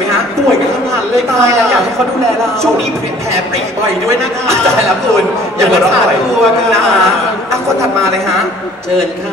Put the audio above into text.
ฮะ ป่วยกันทั้งนั้นเลย ตายแล้วอยากให้เขาดูแลเรา ช่วงนี้แผลปริบ่อยด้วยนะคะ ตายแล้วคุณอย่าหัวเราะบ่อย ตัวค่ะ นะฮะอ่ะคนถัดมาเลยฮะ เชิญค่ะ